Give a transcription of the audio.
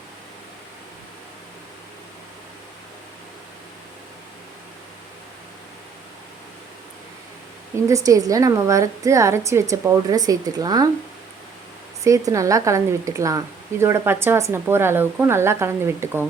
இந்த ஸ்டேஜில் நம்ம வறுத்து அரைச்சி வச்ச பவுடரை சேர்த்துக்கலாம். சேர்த்து நல்லா கலந்து விட்டுக்கலாம். இதோட பச்சை வாசனை போகிற அளவுக்கும் நல்லா கலந்து விட்டுக்கோங்க.